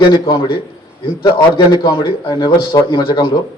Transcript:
Organic comedy, ఇంత organic comedy I never saw ఈ మధ్యకాలంలో.